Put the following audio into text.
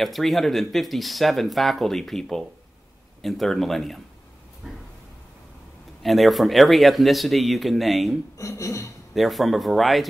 Have 357 faculty people in Third Millennium. And they are from every ethnicity you can name. They're from a variety.